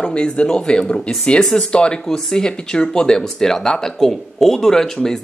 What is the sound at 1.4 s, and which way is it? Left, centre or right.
Speech, centre.